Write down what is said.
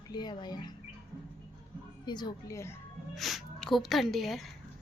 झोपली आहे बाया, ही झोपली आहे. खूप थंडी आहे.